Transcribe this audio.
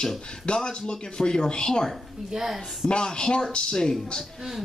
God's looking for your heart. Yes. My heart sings.